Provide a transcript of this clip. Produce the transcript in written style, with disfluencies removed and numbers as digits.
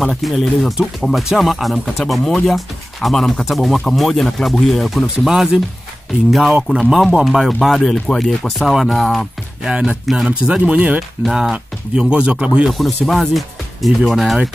Lakini alieleza tu kwamba Chama ana mkataba mmoja ama ana mkataba wa mwaka mmoja na klabu hiyo ya Wekundu Msimbazi, ingawa kuna mambo ambayo bado yalikuwa hayajawekwa sawa na mchezaji mwenyewe na viongozi wa klabu hiyo ya Wekundu Msimbazi, hivyo wanayaweka.